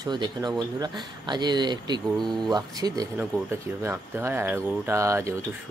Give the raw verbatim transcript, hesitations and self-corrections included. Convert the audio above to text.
দেখে নাও বন্ধুরা, আজ একটি গরু আঁকছি, দেখে নাও গরুটা কীভাবে আঁকতে হয়। আর গরুটা যেহেতু।